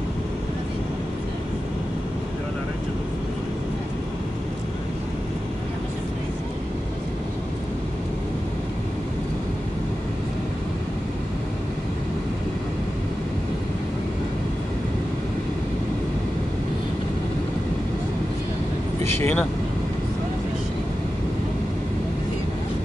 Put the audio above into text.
Piscina.